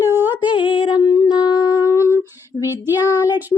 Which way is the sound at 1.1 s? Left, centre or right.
Left.